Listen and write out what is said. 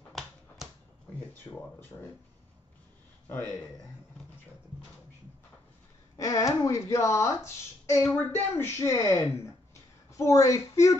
We hit two autos, right? Oh, yeah. That's right. The redemption. And we've got a redemption for a future.